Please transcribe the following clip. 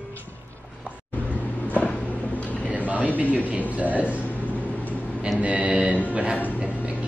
And then Mommy videotapes us. And then what happens next, Becky?